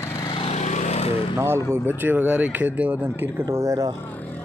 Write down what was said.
تے نال کوئی بچے وغیرہ ہی کھیݙدے ودن کرکٹ وغیرہ۔